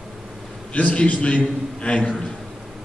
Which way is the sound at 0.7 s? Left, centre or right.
Left.